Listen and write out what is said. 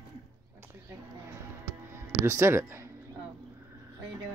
What's your nickname? You just did it. Oh. What are you doing?